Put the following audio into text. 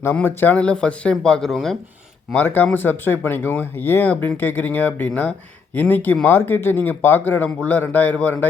நம்ம சேனலை first time பார்க்குறவங்க மறக்காமல் சப்ஸ்கிரைப் பண்ணிக்கோங்க. ஏன் அப்படின்னு கேட்குறீங்க அப்படின்னா, இன்றைக்கி மார்க்கெட்டில் நீங்கள் பார்க்குற இடம் ஃபுல்லாக 2000 ரூபா.